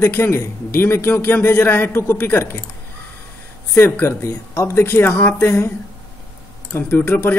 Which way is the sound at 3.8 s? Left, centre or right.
Left.